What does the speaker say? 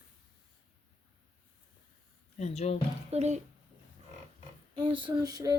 Bence oldu. Böyle en son şuraya.